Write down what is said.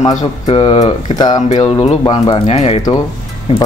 Masuk ke, kita ambil dulu bahan-bahannya, yaitu yang